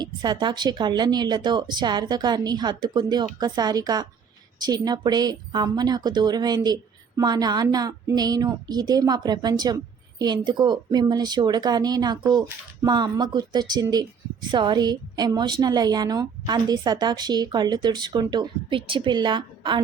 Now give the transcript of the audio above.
శతాక్షి కళ్ళ నీళ్లతో శారద గారిని హత్తుకుంది ఒక్కసారిగా. చిన్నప్పుడే అమ్మ నాకు దూరమైంది. మా నాన్న, నేను, ఇదే మా ప్రపంచం. ఎందుకో మిమ్మల్ని చూడగానే నాకు మా అమ్మ గుర్తొచ్చింది. సారీ, ఎమోషనల్ అయ్యాను అంది శతాక్షి కళ్ళు తుడుచుకుంటూ. పిచ్చి పిల్ల.